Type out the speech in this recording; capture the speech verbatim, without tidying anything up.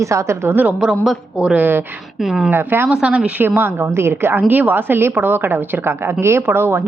சாத்துறது வந்து ரொம்ப ரொம்ப ஒரு ஃபேமஸான விஷயமா அங்கே வந்து இருக்குது. அங்கேயே வாசல்லையே புடவை கடை வச்சுருக்காங்க. அங்கேயே புடவை வாங்கி.